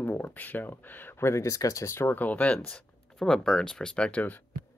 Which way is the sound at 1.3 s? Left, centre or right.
Left.